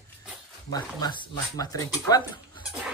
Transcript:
Más 34.